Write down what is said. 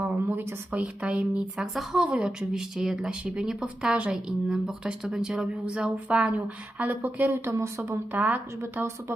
Mówić o swoich tajemnicach. Zachowuj oczywiście je dla siebie, nie powtarzaj innym, bo ktoś to będzie robił w zaufaniu, ale pokieruj tą osobą tak, żeby ta osoba